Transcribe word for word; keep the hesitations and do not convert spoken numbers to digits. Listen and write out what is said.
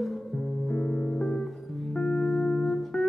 (no speech)